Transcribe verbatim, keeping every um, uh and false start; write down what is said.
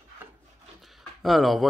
Alors,